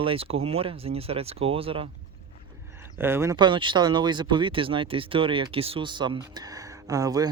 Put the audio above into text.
Галилейського моря, з Генісаретського озера. Ви, напевно, читали Новий Заповіт і знаєте історію, як Ісуса.